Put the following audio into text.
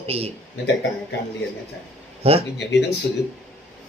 ไปอีก มันแตกต่างกับการเรียนไหมอาจารย์ ฮะ อย่างเรียนหนังสือ